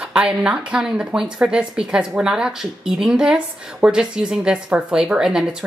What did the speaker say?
I am not counting the points for this because we're not actually eating this. We're just using this for flavor, and then it's